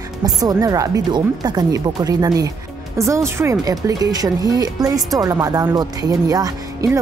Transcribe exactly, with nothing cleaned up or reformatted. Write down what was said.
Hmasawnna rahbi duhawm tak a nih bawk rin a ni. Zostream application hi Play Store lamah download thei a ni a. In lo.